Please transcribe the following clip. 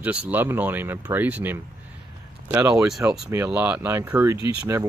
Just loving on Him and praising Him. That always helps me a lot, and I encourage each and every